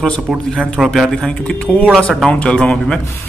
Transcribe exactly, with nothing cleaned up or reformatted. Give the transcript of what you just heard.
थोड़ा सपोर्ट दिखाएं, थोड़ा प्यार दिखाएं, क्योंकि थोड़ा सा डाउन चल रहा हूँ अभी मैं।